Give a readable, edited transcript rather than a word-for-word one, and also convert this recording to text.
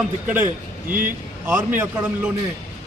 ఇక్కడే ఈ ఆర్మీ అకాడమీలోనే.